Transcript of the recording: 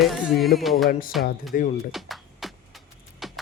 വീണു പോകാൻ സാധ്യതയുണ്ട്.